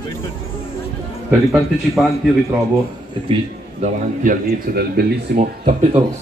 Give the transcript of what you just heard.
Per i partecipanti il ritrovo è qui davanti all'inizio del bellissimo tappeto rosso.